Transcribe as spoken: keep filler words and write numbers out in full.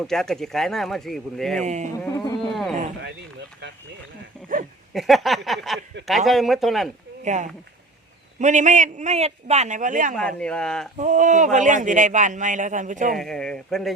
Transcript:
จักก็สิขายหน้ามาซื้อพุ่นแล้ว แม่ อืม ขายนี่เหมือนคักนี่นะ ขายใช้หมดเท่านั้น ค่ะมื้อนี้มาเฮ็ดมาเฮ็ดบ้านให้พ่อเรื่อง บ้านนี่ล่ะ โอ้พ่อเรื่องสิได้บ้านใหม่แล้วท่านผู้ชม เออเออเพิ่นได้